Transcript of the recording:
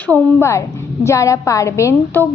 সোমবার যারা পারবেন তো।